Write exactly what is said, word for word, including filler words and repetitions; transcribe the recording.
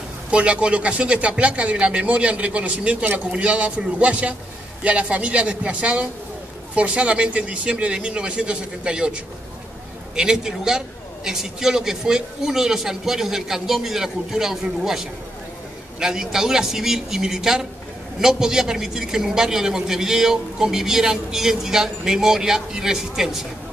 Con la colocación de esta placa de la memoria en reconocimiento a la comunidad afro-uruguaya y a las familias desplazadas forzadamente en diciembre de mil novecientos setenta y ocho. En este lugar existió lo que fue uno de los santuarios del candombe y de la cultura afro-uruguaya. La dictadura civil y militar no podía permitir que en un barrio de Montevideo convivieran identidad, memoria y resistencia.